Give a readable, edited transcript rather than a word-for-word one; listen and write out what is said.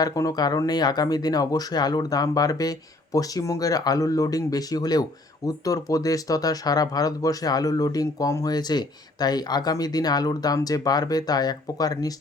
আর কোনো কারণ নেই, আগামী দিনে অবশ্যই আলুর দাম বাড়বে। পশ্চিমবঙ্গের আলুর লোডিং বেশি হলেও উত্তরপ্রদেশ তথা সারা ভারতবর্ষে আলুর লোডিং কম হয়েছে, তাই আগামী দিনে আলুর দাম যে বাড়বে তা এক প্রকার নিশ্চিত।